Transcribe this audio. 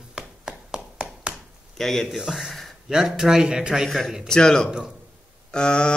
क्या कहते हो? यार ट्राई है, ट्राई कर लेते हैं। चलो।